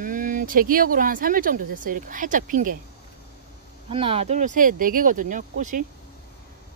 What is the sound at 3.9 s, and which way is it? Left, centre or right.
Speech, centre.